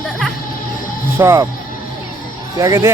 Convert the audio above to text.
সব তুই আগে দে।